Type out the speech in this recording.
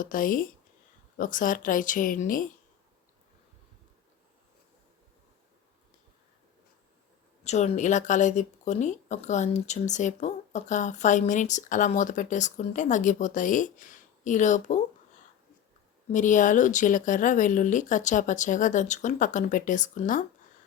పోతాయి. ఒకసారి ట్రై చేయండి. చూడండి, ఇలా కలయి తిప్పుకొని ఒక కొంచెం సేపు ఒక 5 మినిట్స్ అలా మూత పెట్టేసుకుంటే మగ్గిపోతాయి. ఈలోపు మిరియాలు, జీలకర్ర, వెల్లుల్లి కచ్చా పచ్చాగా దంచుకొని పక్కన పెట్టేసుకుందాం.